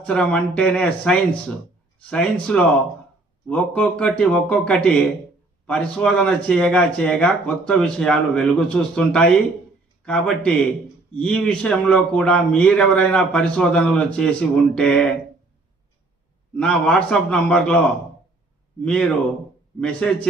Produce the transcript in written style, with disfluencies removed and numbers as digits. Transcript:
శాస్త్రం అంటేనే సైన్స్. సైన్స్లో ఒక్కొక్కటి ఒక్కొక్కటి పరిశోధన చేయగా చేయగా కొత్త విషయాలు వెలుగు చూస్తుంటాయి. కాబట్టి ఈ విషయంలో కూడా మీరెవరైనా పరిశోధనలు చేసి ఉంటే నా వాట్సాప్ నంబర్లో మీరు మెసేజ్.